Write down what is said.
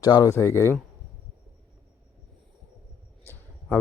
ચાલુ થઈ ગયું.